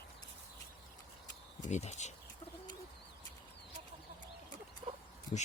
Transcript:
Widać.